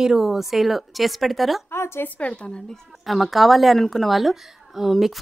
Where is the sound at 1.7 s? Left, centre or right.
Left.